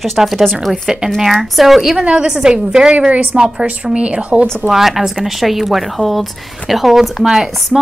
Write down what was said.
Stuff, it doesn't really fit in there. So even though this is a very, very small purse for me, it holds a lot. I was going to show you what it holds. It holds my small